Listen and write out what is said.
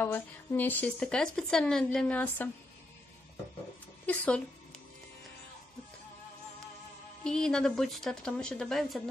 У меня еще есть такая специальная для мяса. И соль. Вот. И надо будет сюда потом еще добавить одну.